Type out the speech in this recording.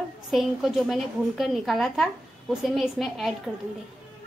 सेंग को जो मैंने भून कर निकाला था उसे मैं इसमें ऐड कर दूंगी।